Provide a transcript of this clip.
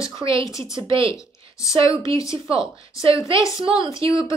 Was created to be. So beautiful. So this month you are